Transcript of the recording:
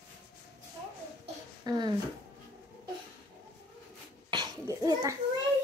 Ừ. Dữ vậy ta.